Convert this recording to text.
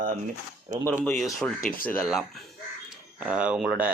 ரொம்ப ரொம்ப useful tips இதெல்லாம். உங்களோட.